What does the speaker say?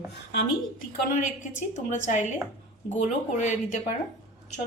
আমি তিকোনা রেখেছি, তোমরা চাইলে গোলও করে নিতে পারো। চলো।